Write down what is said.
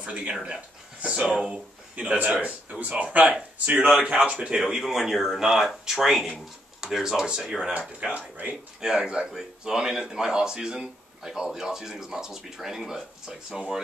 For the internet. So, you know, That's right. It was all right. So you're not a couch potato. Even when you're not training, there's always, you're an active guy, right? Yeah, exactly. So, I mean, in my off season, I call it the off season because I'm not supposed to be training, but it's like snowboarding.